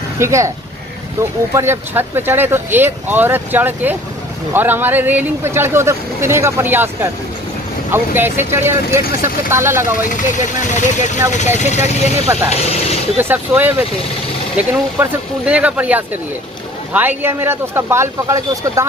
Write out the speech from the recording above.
ठीक है, तो ऊपर जब छत पे चढ़े तो एक औरत चढ़ के और हमारे रेलिंग पे चढ़ के उधर कूदने का प्रयास कर रही है। अब वो कैसे चढ़ी, और गेट में सबके ताला लगा हुआ है, इनके गेट में, मेरे गेट में, अब वो कैसे चढ़ी ये नहीं पता है क्योंकि सब सोए हुए थे, लेकिन वो ऊपर से कूदने का प्रयास कर रही है। भाई गया मेरा तो उसका बाल पकड़ के उसको दांत।